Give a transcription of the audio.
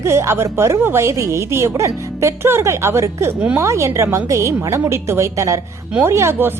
அவர் பருவ வயது எய்தியவுடன் பெற்றோர்கள் அவருக்கு உமா என்ற மங்கையை மணமுடித்து வைத்தனர். மோரியா.